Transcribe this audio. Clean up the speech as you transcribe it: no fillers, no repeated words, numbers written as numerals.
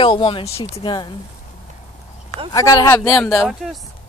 Real woman shoots a gun. I gotta have them though.